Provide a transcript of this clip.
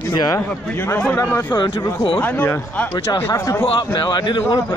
Yeah. I pulled out my phone to record. Yeah. Which I have to put up now. I didn't want to put